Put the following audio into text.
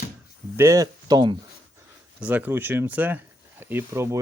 Бетон. Закручуємо це і пробуємо.